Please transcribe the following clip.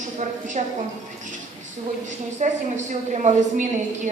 Що перед початком сьогоднішньої сесії ми всі отримали зміни, які